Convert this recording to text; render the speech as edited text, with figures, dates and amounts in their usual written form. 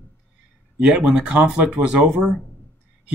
Yet when the conflict was over, he